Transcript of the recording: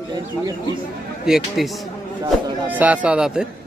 31. सहा सहा जात.